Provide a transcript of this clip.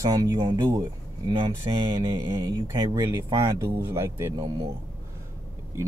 Something, you gonna do it. You know what I'm saying? And you can't really find dudes like that no more. You